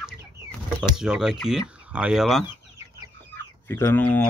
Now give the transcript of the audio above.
Ela se joga aqui, aí ela fica numa